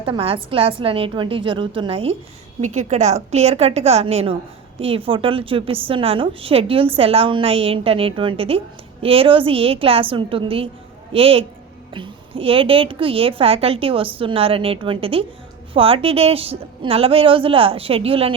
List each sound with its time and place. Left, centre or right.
0.0 s a woman's voice: right